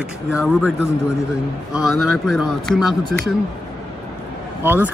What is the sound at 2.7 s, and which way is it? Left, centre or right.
Speech, centre.